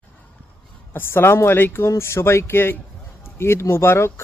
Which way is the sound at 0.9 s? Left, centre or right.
Left.